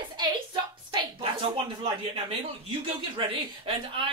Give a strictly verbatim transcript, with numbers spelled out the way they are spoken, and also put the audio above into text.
Aesop's Fables. That's a wonderful idea. Now, Mabel, you go get ready, and I.